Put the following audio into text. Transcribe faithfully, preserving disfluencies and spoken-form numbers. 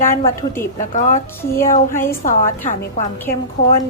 ด้านวัตถุดิบแล้วก็เคี่ยวให้ซอสค่ะมีความเข้มข้น